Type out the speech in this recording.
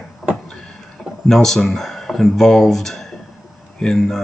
Nelson involved in